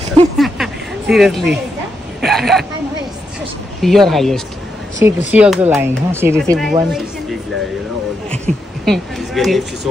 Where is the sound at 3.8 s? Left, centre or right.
Centre.